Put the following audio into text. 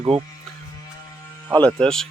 Ale też